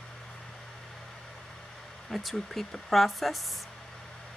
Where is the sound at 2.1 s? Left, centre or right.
Centre.